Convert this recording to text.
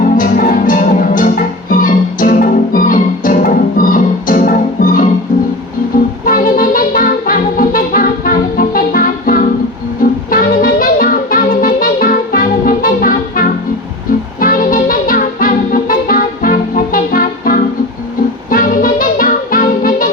(no speech)